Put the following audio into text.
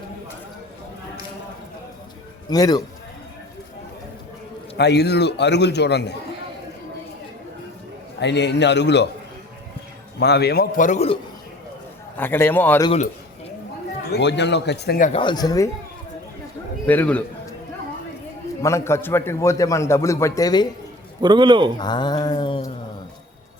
మీరు ఆ ఇల్లు అరుగులు చూడండి, ఆయన ఎన్ని అరుగులు. మావేమో పరుగులు, అక్కడేమో అరుగులు. భోజనంలో ఖచ్చితంగా కావాల్సినవి పెరుగులు. మనం ఖర్చు పెట్టకపోతే మన డబ్బులకు పట్టేవి పురుగులు. ఆ.